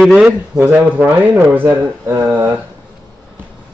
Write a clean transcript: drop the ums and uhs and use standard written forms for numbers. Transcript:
You did? Was that with Ryan or was that?